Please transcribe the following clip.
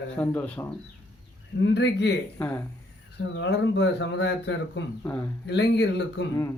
சந்தோஷம். இன்றைக்கு வளரும் சமுதாயத்தினருக்கும் இளைஞர்களுக்கும்.